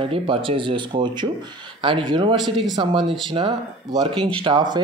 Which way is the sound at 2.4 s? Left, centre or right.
Centre.